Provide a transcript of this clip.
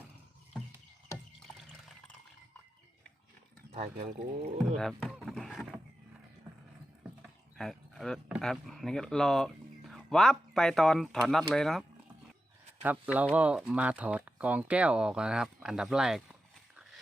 ถ่ายเครื่องกู ครับ ครับนี่ก็รอ วับไปตอนถอดน็อตเลยนะครับ ครับเราก็มาถอดกองแก้วออกนะครับ อันดับแรก